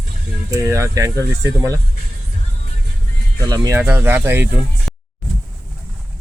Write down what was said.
इथे हा टँकर दिसते तुम्हाला. चला, मी आता जात आहे इथून.